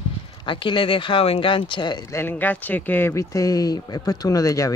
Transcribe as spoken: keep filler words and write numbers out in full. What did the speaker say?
Aquí le he dejado enganche, el enganche que visteis, he puesto uno de llave.